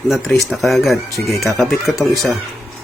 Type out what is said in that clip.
Na-trace na kagad. Sige, kakabit ko tong isa.